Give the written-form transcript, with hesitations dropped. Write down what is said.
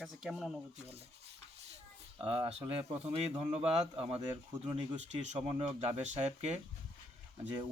কাছে কেমন অনুভূতি হলো? আসলে প্রথমেই ধন্যবাদ আমাদের ক্ষুদ্র নিগোষ্ঠীর সমন্বয়ক জাবের সাহেবকে, যে।